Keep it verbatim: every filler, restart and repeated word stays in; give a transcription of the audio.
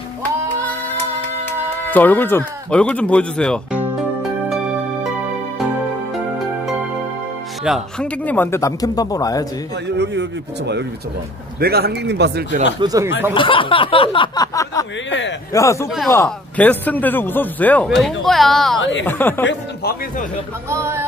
저 얼굴 좀 얼굴 좀 보여주세요. 야, 한객님 왔는데 남캠도 한번 와야지. 아, 여기 여기 붙여봐, 여기 붙여봐. 내가 한객님 봤을 때랑 표정이 사뭇. 표정 왜 이래? 야, 소풍아, 게스트인데 좀 웃어주세요. 왜 온 거야? 아니, 게스트 좀 밖에서 제가. 반가워요.